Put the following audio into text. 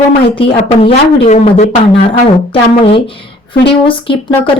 माहिती आपण या व्हिडिओमध्ये पाहणार आहोत, त्यामुळे व्हिडिओ स्किप न करता.